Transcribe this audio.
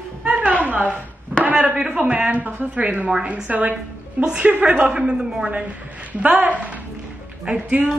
I fell in love. I met a beautiful man. Also 3 in the morning, so like, we'll see if I love him in the morning. But I do.